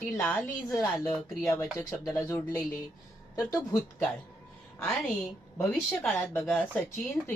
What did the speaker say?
लाली जर आलं क्रियावाचक शब्दाला जोडलेले तर तो भूतकाळ. आणि भविष्य काळात बघा, सचिन.